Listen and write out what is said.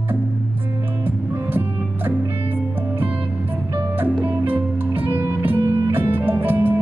(no speech)